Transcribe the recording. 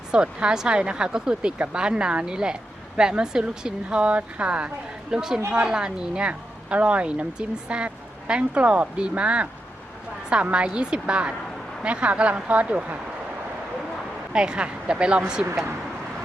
สดท่าชัยนะคะ ก็คือติดกับบ้านนานี่แหละ แวะมาซื้อลูกชิ้นทอดค่ะ ลูกชิ้นทอดร้านนี้เนี่ย อร่อยน้ำจิ้มแซ่บแป้งกรอบดีมาก3 ไม้20 บาท แม่ค้ากำลังทอดอยู่ค่ะ ไปค่ะ เดี๋ยวไปลองชิมกัน